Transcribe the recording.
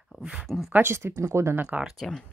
в качестве пин-кода на карте.